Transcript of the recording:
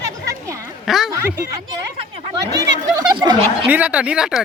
ನೀರಾಟ ನೀರಾಟ.